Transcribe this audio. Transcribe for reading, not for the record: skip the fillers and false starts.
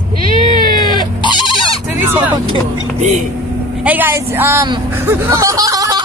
Hey guys.